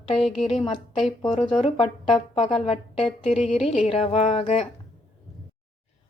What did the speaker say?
கிரி மத்தைப் பொருதொரு பட்டப் பகல் வட்டத் திரிகிரி லிரவாக.